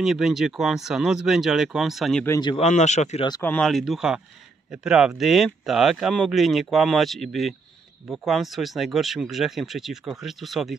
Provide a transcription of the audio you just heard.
Nie będzie kłamstwa, noc będzie, ale kłamstwa nie będzie. Anna Szafira skłamali ducha prawdy, tak, a mogli nie kłamać, bo kłamstwo jest najgorszym grzechem przeciwko Chrystusowi.